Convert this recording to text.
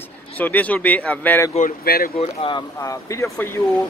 So this will be a very good, very good video for you.